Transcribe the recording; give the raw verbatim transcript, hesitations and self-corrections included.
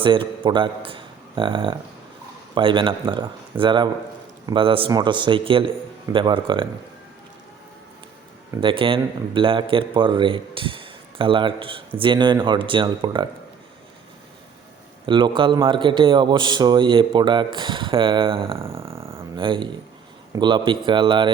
এর প্রোডাক্ট পাইবেন আপনারা যারা বাজাজ মোটরসাইকেল ব্যবহার করেন। দেখেন, ব্ল্যাকের পর red colour, genuine original product. Local মার্কেটে অবশ্যই এই প্রোডাক্ট এই গোলাপি কালার।